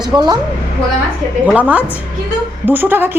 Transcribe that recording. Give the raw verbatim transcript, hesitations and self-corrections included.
করলাম ভোলা মাছ খেতে। ভোলা মাছ কিন্তু দুশো টাকা।